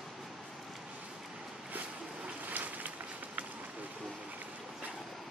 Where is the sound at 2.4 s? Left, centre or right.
Right.